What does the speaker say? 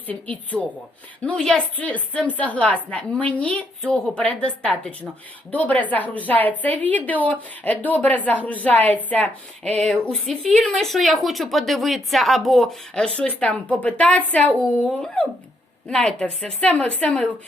І цього. Ну, я з цим согласна. Мені цього предостаточно. Добре загружається відео, добре загружаються усі фільми, що я хочу подивитися, або щось там попитатися ну, знаєте, все ми.